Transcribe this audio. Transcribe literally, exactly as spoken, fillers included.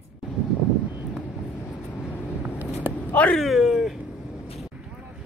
अरे।